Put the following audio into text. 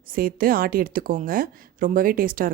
சேர்த்து ஆட்டி எடுத்துக்கோங்க. ரொம்பவே டேஸ்ட்டாக இருக்கும்.